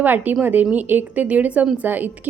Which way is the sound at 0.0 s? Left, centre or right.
Right.